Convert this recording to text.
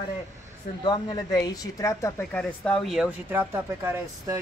Sunt doamnele de aici și treapta pe care stau eu și treapta pe care stă.